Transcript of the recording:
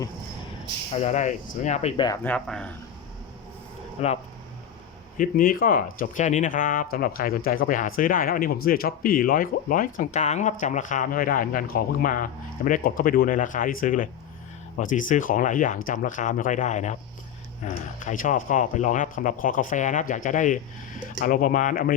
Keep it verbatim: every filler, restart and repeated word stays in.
เราจะได้สวยงามไปอีกแบบนะครับอ่า สำหรับ คลิปนี้ก็จบแค่นี้นะครับสำหรับใครสนใจก็ไปหาซื้อได้นะอันนี้ผมซื้อ Shopee ร้อยร้อยกลางๆครับจำราคาไม่ค่อยได้เหมือนกันของเพิ่งมายังไม่ได้กดเข้าไปดูในราคาที่ซื้อเลย บางทีซื้อของหลายอย่างจำราคาไม่ค่อยได้นะครับ อ่าใครชอบก็ไปลองนะครับสำหรับคอกาแฟนะครับ อยากจะได้ อารมณ์ประมาณอเมริ